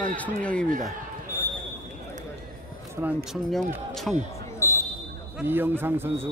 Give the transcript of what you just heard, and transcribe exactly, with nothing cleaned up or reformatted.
천안 청룡입니다. 천안 청룡 청 이영상 선수.